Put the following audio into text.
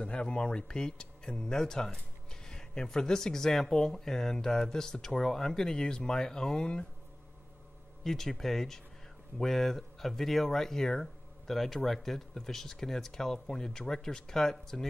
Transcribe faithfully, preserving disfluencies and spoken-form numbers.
And have them on repeat in no time. And for this example and uh, this tutorial, I'm gonna use my own YouTube page with a video right here that I directed, the Vicious Canids California Director's Cut. It's a new